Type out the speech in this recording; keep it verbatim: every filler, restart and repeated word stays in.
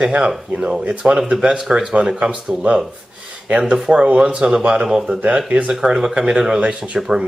To have, you know, it's one of the best cards when it comes to love. And the Four of Wands on the bottom of the deck is a card of a committed relationship or